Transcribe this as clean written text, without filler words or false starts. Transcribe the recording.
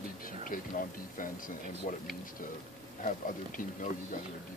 Leaps you've taken on defense and what it means to have other teams know you guys are a